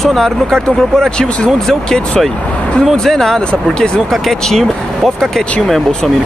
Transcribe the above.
Bolsonaro no cartão corporativo. Vocês vão dizer o que disso aí? Vocês não vão dizer nada, sabe por quê? Vocês vão ficar quietinho. Pode ficar quietinho mesmo, Bolsonaro.